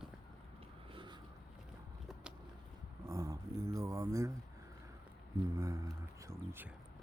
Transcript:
일로 가면, 성체.